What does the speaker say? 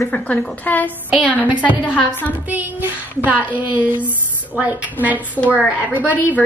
Different clinical tests. And I'm excited to have something that is like meant for everybody.